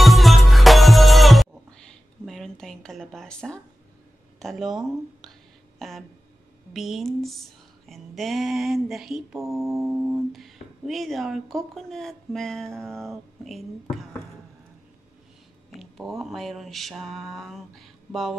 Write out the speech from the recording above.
Mayroon tayong kalabasa, talong, beans, and then the hipon with our coconut milk in can. Yan po, mayroon siyang bawang.